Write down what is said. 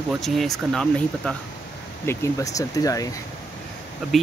पहुँचे हैं, इसका नाम नहीं पता, लेकिन बस चलते जा रहे हैं। अभी।